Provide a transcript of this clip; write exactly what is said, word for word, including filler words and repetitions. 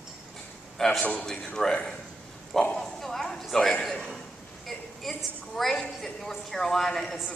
Absolutely correct. Well, No, I would just Go ahead. say that it, it's great that North Carolina is a